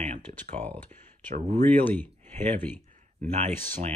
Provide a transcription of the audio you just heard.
It's called. It's a really heavy, nice slant.